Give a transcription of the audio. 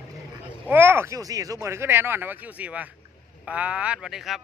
โอ้ คิวซีซุมื้อนี้คือแน่นอนนะว่าคิวซีวะ ปาด สวัสดีครับ